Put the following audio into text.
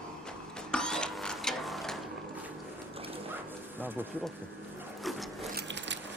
나 그거 찍었어.